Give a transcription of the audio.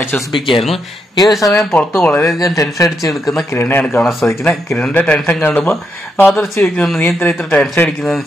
ആശ്വസിപ്പിക്കുകയായിരുന്നു. ഇതേ സമയം പുറത്ത് വളരെയധികം ടെൻഷൻ അടിച്ച് നിൽക്കുന്ന കിരണെയാണ് കാണാൻ സാധിക്കുന്നത്. കിരണിന്റെ ടെൻഷൻ കാണുമ്പോൾ ആദർശ് ചോദിക്കുന്നത്, നീ എന്തിനാ ഇത്ര ടെൻഷൻ അടിക്കുന്നതെന്ന്.